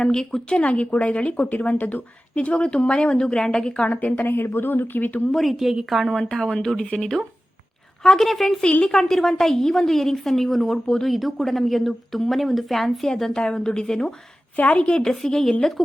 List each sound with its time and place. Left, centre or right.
0.0 s a woman's voice: centre
0.5 s speech: left
3.8 s speech: left
4.2 s speech: left
5.3 s speech: centre
6.3 s a woman's voice: centre
8.0 s a woman's voice: centre
11.1 s a woman's voice: centre
14.5 s speech: left
15.1 s a woman's voice: centre